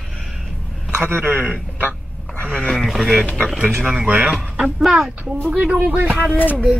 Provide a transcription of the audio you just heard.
카드를 딱 하면은 그게 딱 변신하는 거예요? 아빠, 동글동글 하면.